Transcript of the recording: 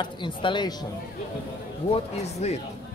Installation. What is it?